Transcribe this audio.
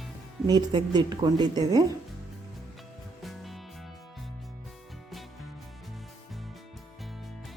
ನೀರು ತೆಗೆದಿಟ್ಕೊಂಡಿದ್ದೇವೆ.